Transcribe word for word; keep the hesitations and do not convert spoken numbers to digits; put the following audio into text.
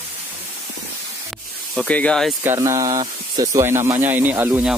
Oke guys, karena sesuai namanya ini alunya.